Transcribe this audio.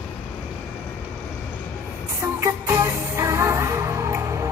손끝에서.